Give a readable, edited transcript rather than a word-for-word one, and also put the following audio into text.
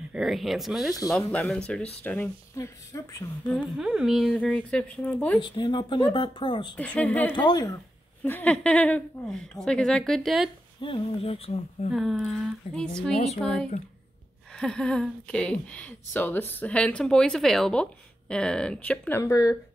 Very handsome. I just love lemons. They're just stunning. Exceptional. Mm-hmm. Me is a very exceptional boy. Stand up on your back paws. Show them how tall you are. It's like, is that good, Dad? Yeah, that was excellent. Yeah. Hey, sweetie pie. Okay, so this handsome boy's available, and chip number